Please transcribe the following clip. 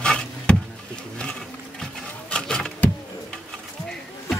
Mana tukunanchik.